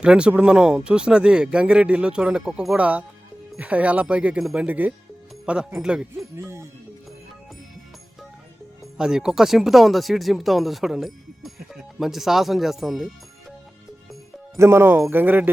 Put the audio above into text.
Friends, ఇప్పుడు మనం చూస్తున్నది గంగిరెడ్డి ఇల్లు. చూడండి, కుక్క కూడా ఎలా పైకి ఎక్కింది బండికి. పద ఇంట్లోకి. అది కుక్క చింపుతా ఉందో, సీట్ చింపుతా ఉందో చూడండి, మంచి సాహసం చేస్తుంది. ఇది మనం గంగిరెడ్డి.